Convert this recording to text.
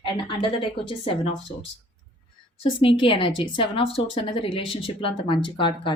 And under the deck వచ్చేసి Seven of Swords. So sneaky energy. Seven of Swords అనేది రిలేషన్షిప్లో అంత మంచి కార్డ్ కాదు.